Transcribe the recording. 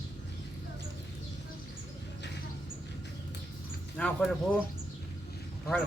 เอาคนละผู้